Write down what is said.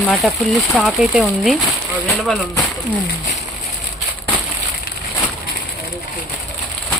అన్నమాట. Full stock అయితే ఉంది. అవైలబుల్ ఉంది.